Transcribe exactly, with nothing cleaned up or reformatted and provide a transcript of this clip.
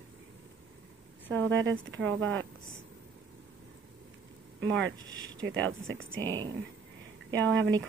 So that is the Curlbox, March two thousand sixteen. Y'all have any